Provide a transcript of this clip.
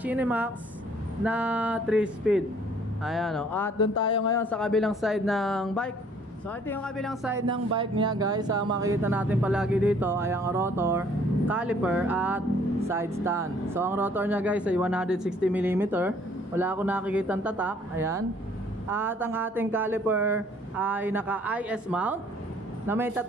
Cinemax na 3 speed. Ayan o. At doon tayo ngayon sa kabilang side ng bike. So ito yung kabilang side ng bike niya guys. Ang makikita natin palagi dito ay ang rotor, caliper at side stand. So ang rotor niya guys ay 160 mm. Wala akong nakikitang tatak. Ayan. At ang ating caliper ay naka IS mount na may